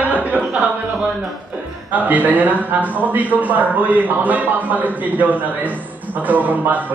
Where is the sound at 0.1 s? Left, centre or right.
Right.